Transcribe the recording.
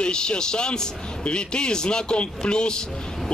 Ще шанс війти із знаком плюс.